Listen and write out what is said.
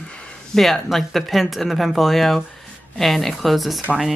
But yeah, like the pins in the Penfolio, and it closes fine.